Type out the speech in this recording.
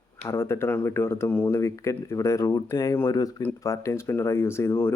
68 run വിട്ട് കൊടുത്ത് 3 wicket. ഇവിടെ റൂട്ടിനെയും ഒരു പാർട്ട് ടൈം സ്പിന്നറായി യൂസ് ചെയ്തു. ഒരു